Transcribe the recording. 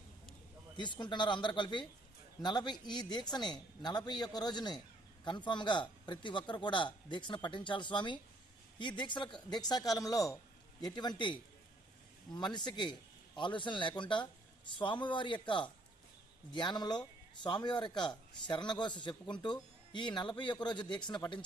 తీసుకుంటున్నారు అందరు కలిపి. ఈ దీక్షని 41 రోజుని కన్ఫామ్గా ప్రతి ఒక్కరు కూడా దీక్షను పఠించాలి స్వామి. ఈ దీక్షాకాలంలో ఎటువంటి మనిషికి ఆలోచన లేకుండా స్వామివారి యొక్క ధ్యానంలో స్వామివారి యొక్క శరణఘోష చెప్పుకుంటూ ఈ 41 రోజు దీక్షను పఠించాలి.